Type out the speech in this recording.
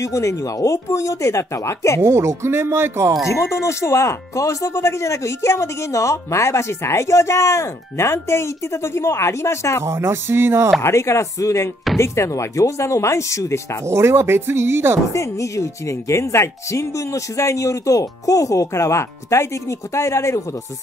年にはオープン予定だったわけ。もう6年前か。地元の人は、コストコだけじゃなく IKEA もできんの？前橋最強じゃんなんて言ってた時もありました。悲しいな。あれから数年、できたのは餃子の満州でした。それは別にいいだろ。 2021年現在、新聞の取材によると、広報からは具体的に答えられるほど進